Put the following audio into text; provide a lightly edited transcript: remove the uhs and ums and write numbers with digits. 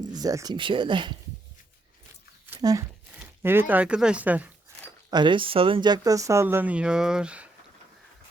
Düzelteyim şöyle. Heh. Evet arkadaşlar. Ares salıncakta sallanıyor.